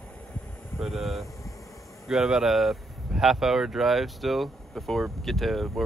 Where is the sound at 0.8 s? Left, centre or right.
Centre.